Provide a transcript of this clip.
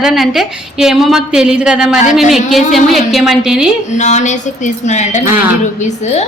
అని అంటే ఏమో మాకు తెలియదు కదా మరి, మేము ఎక్కేసాము, ఎక్కేమంటేని. నాన్ ఏసీకి తీసుకున్నాడంట 90 రూపీస్.